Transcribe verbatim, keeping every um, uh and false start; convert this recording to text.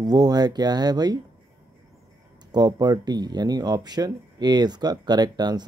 वो है क्या है भाई? कॉपर टी, यानी ऑप्शन ए इसका करेक्ट आंसर।